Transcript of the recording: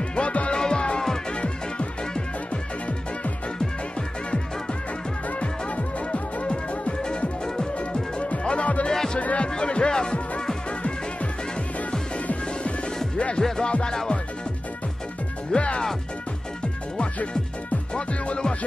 What the world? On the action, yeah, big up your chest. Yes, yes, all that one. Yeah. Watch it. What do you want to watch it?